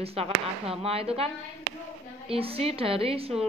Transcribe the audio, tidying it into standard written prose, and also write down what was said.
Mendustakan agama itu kan isi dari